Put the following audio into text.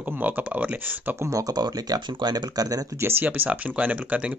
Mock-up overlay, तो आपको mock-up overlay के ऑप्शन को एनेबल कर देना है। तो जैसे ही आप इस ऑप्शन को एनेबल कर देंगे।